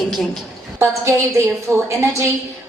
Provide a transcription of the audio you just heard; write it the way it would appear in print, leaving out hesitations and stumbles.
Thinking, but gave their full energy.